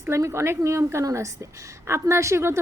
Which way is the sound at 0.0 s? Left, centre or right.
Right.